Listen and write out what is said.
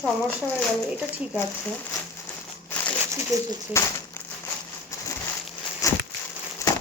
সমস্যা হয়ে গেল। এটা ঠিক আছে, ঠিক এসেছে।